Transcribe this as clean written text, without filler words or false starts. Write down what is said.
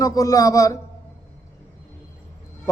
করলো আবার।